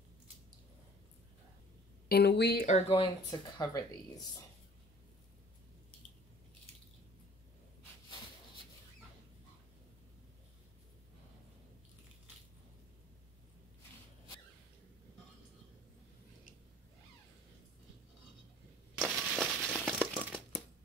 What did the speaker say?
And we are going to cover these.